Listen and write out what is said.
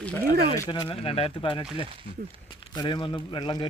പ്രളയത്തിന് 2018 പ്രളയം വന്ന് വെള്ളം കയറി.